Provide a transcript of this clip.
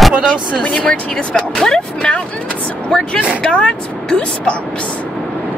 What else is? We need more tea to spill. What if mountains were just God's goosebumps?